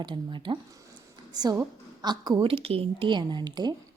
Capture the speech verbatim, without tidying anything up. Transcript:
అనమాట. సో ఆ కోరిక ఏంటి అని అంటే.